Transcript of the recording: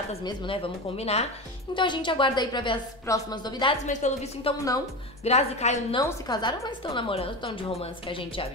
Mesmo, né? Vamos combinar. Então a gente aguarda aí pra ver as próximas novidades, mas pelo visto então não. Grazi e Caio não se casaram, mas estão namorando, estão de romance que a gente já viu.